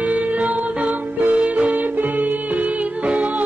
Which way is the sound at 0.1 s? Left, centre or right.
Right.